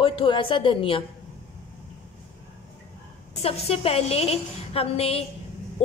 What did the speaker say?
और थोड़ा सा धनिया। सबसे पहले हमने।